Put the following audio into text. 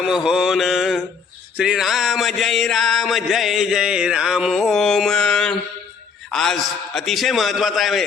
होन. श्रीराम जय राम जय जय राम ओम. आज अतिशय महत्वाचा आहे.